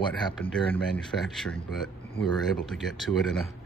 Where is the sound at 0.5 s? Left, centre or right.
Centre.